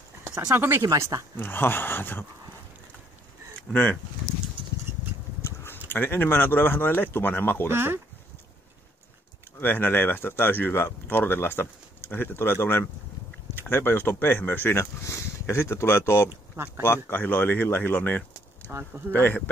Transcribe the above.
Saanko mekin maistaa? Niin. Eli ensimmäisenä tulee vähän tuonne lettumainen maku tästä vehnäleivästä, täysjyvä tortillasta. Ja sitten tulee tuommoinen leipäjuuston pehmeys siinä. Ja sitten tulee tuo lakkahillo eli hillahillo, niin.